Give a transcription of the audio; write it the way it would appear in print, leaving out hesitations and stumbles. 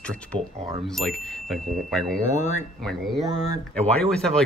Stretchable arms, like. And why do you always have like